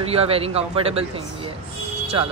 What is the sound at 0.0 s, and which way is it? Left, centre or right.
Speech, right.